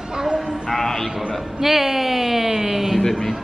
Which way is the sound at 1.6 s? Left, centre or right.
Centre.